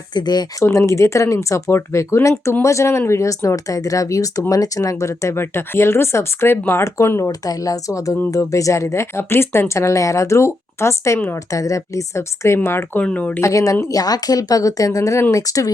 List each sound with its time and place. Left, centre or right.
0.1 s speech: left
0.6 s speech: left
7.3 s speech: left
13.0 s speech: left
13.4 s speech: left
13.8 s speech: left